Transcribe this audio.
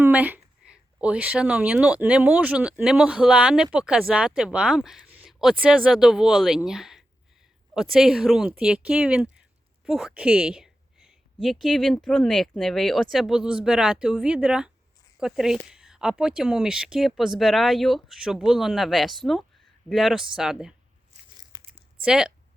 Ой, шановні, ну не можу, не могла не показати вам оце задоволення. Оцей ґрунт, який він пухкий, який він проникневий. Оце буду збирати у відра, котрий, а потім у мішки позбираю, що було на весну для розсади. Це